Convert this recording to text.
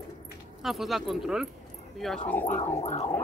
A fost la control. Eu aș fi zis ultimul control.